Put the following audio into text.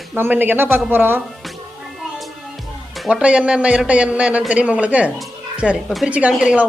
நம்ம இன்றைக்கி என்ன பார்க்க போகிறோம்? ஒற்றை எண்ணெய் என்ன, இரட்டை எண்ணெய் என்னன்னு தெரியுமா உங்களுக்கு? சரி, இப்போ பிரித்து காமிக்கிறீங்களா?